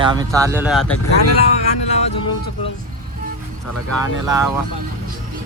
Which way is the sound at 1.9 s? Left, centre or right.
Centre.